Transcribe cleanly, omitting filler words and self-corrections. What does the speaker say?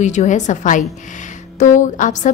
जो है सफाई। तो आप सब।